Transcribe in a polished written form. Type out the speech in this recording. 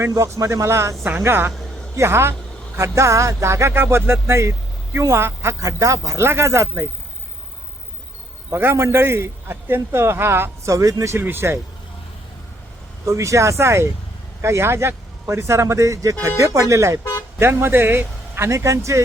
Comment बॉक्समध्ये मला सांगा की हा खड्डा जागा का बदलत नाहीत किंवा हा खड्डा भरला का जात नाही. बघा मंडळी, अत्यंत हा संवेदनशील विषय आहे. तो विषय असा आहे का ह्या ज्या परिसरामध्ये जे खड्डे पडलेले आहेत, त्यांमध्ये अनेकांचे.